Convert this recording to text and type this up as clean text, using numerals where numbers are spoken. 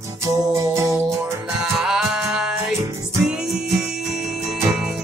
For light speed.